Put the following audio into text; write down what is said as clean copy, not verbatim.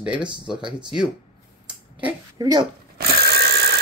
Davis, it looks like it's you. Okay, here we go.